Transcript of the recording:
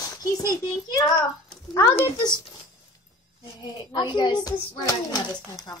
Can you say thank you? Oh, I'll get this. Hey, no, you guys, we're not gonna have this kind of problem.